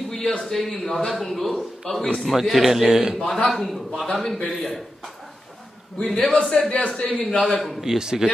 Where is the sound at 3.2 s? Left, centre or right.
Left.